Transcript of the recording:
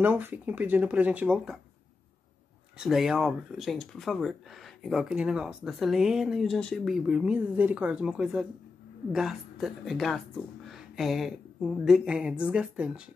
Não fiquem pedindo pra gente voltar. Isso daí é óbvio, gente, por favor. Igual aquele negócio da Selena e o Justin Bieber. Misericórdia, uma coisa gasta, é gasto, é desgastante.